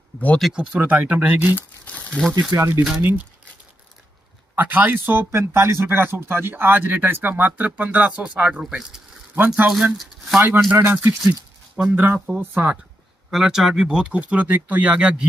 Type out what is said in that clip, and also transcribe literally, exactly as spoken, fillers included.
बहुत ही खूबसूरत आइटम रहेगी, बहुत ही प्यारी डिजाइनिंग। अट्ठाईस सौ पैंतालीस रुपए का सूट था जी, आज रेट है इसका मात्र पंद्रह सौ साठ रुपए, one thousand five hundred and sixty, पंद्रह सौ साठ। कलर चार्ट भी बहुत खूबसूरत, एक तो ये आ गया घी।